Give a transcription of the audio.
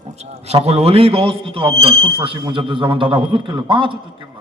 সকল অলি গৌস কুতুব আব্দাল ফুরফুরা শিব মুজাদ্দিদ জামান দাদা হুজুর কেবলা পাঁচ হুজুর কেবলা।